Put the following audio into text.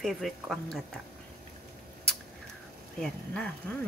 Favorite ko ang gata. Ayan na.